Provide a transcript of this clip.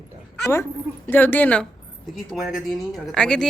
বাবা যাও দিয়ে নাও। দেখি তোমায় আগে দিয়ে নি, আগে। আগে দিয়ে।